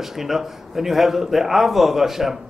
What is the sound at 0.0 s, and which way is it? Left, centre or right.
A man's voice, centre.